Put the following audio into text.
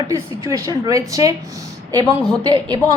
Situation রয়েছে এবং হতে এবং।